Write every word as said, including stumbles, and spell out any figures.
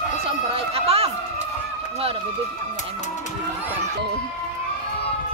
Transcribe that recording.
សុំបរិយអាបងមើលដល់វាមើលឯងមើលវាចូល។